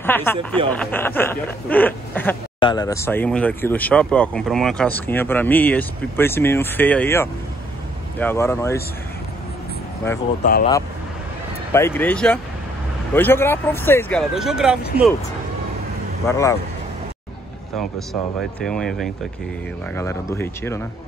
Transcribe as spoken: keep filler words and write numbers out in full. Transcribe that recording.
Esse é pior, velho. Esse é pior que tudo. Galera, saímos aqui do shopping, ó. Compramos uma casquinha pra mim e esse, pra esse menino feio aí, ó. E agora nós vai voltar lá pra igreja. Hoje eu gravo pra vocês, galera. Hoje eu gravo de novo. Bora lá, velho. Então, pessoal, vai ter um evento aqui lá, galera do Retiro, né?